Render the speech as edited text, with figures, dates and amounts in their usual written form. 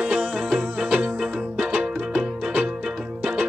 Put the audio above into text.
(no speech)